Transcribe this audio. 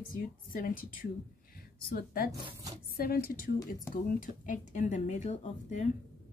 You 72. So that 72 is going to act in the middle of the